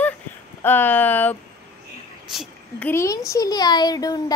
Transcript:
Green chilli ಆಯ್ಡುಂಡ.